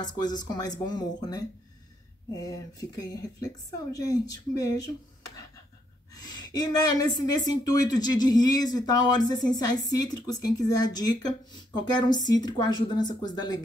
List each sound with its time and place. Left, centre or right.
0.0 s a woman's voice: centre
2.4 s a woman's voice: centre
6.1 s a woman's voice: centre